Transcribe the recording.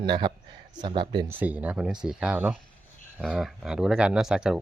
นะครับสำหรับเด่น4นะผมเน้น49เนาะ ดูแล้วกันนะสกรุ